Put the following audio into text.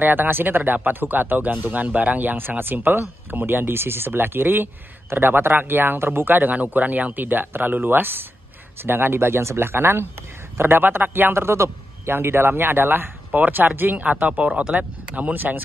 Area tengah sini terdapat hook atau gantungan barang yang sangat simpel. Kemudian di sisi sebelah kiri terdapat rak yang terbuka dengan ukuran yang tidak terlalu luas. Sedangkan di bagian sebelah kanan terdapat rak yang tertutup yang di dalamnya adalah power charging atau power outlet. Namun sayang